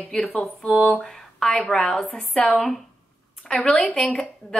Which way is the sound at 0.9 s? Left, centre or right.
Centre.